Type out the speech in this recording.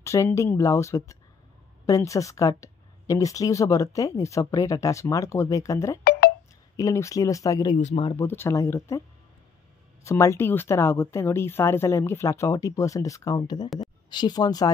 Trending blouse with princess cut. ನಿಮಗೆ sleeves ಬರುತ್ತೆ, ನೀವು ಸಪ್ರೇಟ್ ಅಟ್ಯಾಚ್ ಮಾಡ್ಕೋಬೇಕಂದ್ರೆ, ಇಲ್ಲ ನೀವು ಸ್ಲೀವ್ಲೆಸ್ ಆಗಿರೋ ಯೂಸ್ ಮಾಡ್ಬೋದು, ಚೆನ್ನಾಗಿರುತ್ತೆ. So multi use ಥರ ಆಗುತ್ತೆ ನೋಡಿ. ಈ ಸಾರೀಸೆಲ್ಲ ನಿಮಗೆ ಫ್ಲಾಟ್ 40% ಡಿಸ್ಕೌಂಟ್ ಇದೆ. ಶಿಫಾನ್ ಸಾರಿ.